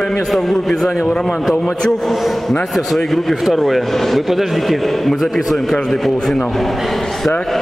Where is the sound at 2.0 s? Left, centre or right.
Centre.